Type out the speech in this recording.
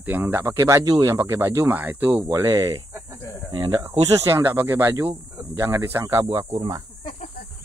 Yang tidak pakai baju, yang pakai baju mah itu boleh. Yang khusus yang tidak pakai baju, jangan disangka buah kurma.